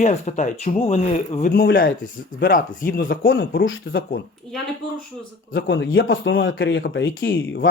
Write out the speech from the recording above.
Я раз питаю, чому ви не відмовляєтесь збирати згідно закону, порушуєте закон? Я не порушую закон. Закон є постанова НКРЕКП. Який